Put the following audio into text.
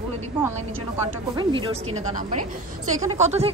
বলে দিব, অনলাইনের জন্য কন্ট্যাক্ট করবেন ভিডিওর স্ক্রিনে দেওয়া নাম্বারে। সো এখানে কত থেকে